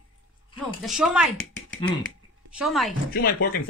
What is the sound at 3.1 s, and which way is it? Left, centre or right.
Speech, left.